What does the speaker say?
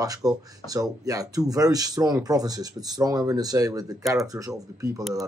Tabasco. So yeah, two very strong provinces, but strong, I'm going to say, with the characters of the people that are.